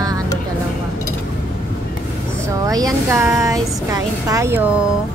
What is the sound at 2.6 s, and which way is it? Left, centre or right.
Speech, centre.